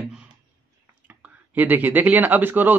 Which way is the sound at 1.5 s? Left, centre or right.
Right.